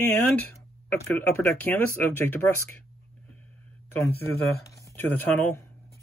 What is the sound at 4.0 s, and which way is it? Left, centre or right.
Speech, centre.